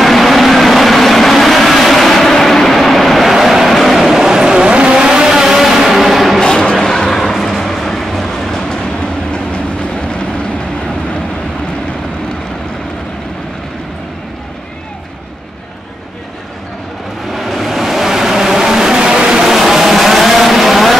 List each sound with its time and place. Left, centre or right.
0.0 s vehicle: centre
6.4 s a sound: centre
17.3 s vehicle: centre